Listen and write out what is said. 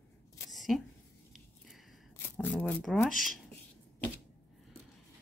See, on the brush.